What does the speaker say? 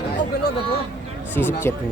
47.